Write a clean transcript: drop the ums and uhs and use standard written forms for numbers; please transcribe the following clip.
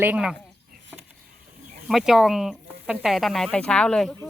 เล้งเนาะ มาจองตั้งแต่ตอนไหนแต่เช้าเลย